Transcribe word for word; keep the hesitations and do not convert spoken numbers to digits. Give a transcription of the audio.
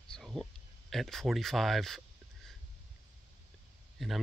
So at forty-five, and I'm